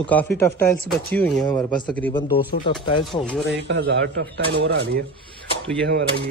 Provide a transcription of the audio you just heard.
तो काफ़ी tough tiles बची हुई हैं हमारे पास, तकरीबन 200 टफ टाइल्स होंगी और 1000 टफ टाइल और आनी है। तो ये हमारा ये।